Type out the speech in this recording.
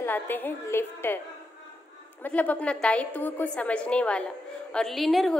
चलाते हैं लिफ्टर, मतलब अपना दायित्व को समझने वाला। और लीनर।